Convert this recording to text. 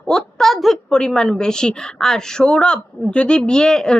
অত্যাধিক পরিমাণ বেশি। আর সৌরভ যদি বিয়ে